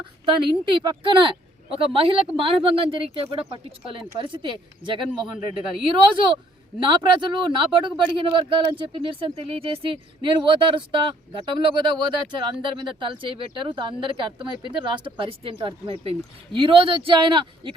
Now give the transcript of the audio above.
తన ఇంటి పక్కన ఒక మహిళకు మానభంగం జరిగితే కూడా పట్టించుకోలేని పరిస్థితి జగన్మోహన్ రెడ్డి గారు. ఈరోజు నా ప్రజలు, నా బడుగు బడిగిన వర్గాలని చెప్పి నిరసన తెలియజేసి నేను ఓదారుస్తా, గతంలో కూడా ఓదార్చారు, అందరి మీద తల చేయబెట్టారు, అందరికీ అర్థమైపోయింది, రాష్ట్ర పరిస్థితి ఏంటో అర్థమైపోయింది. ఈ రోజు వచ్చి ఆయన